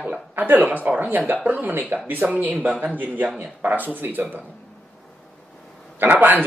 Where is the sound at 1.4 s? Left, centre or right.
Right.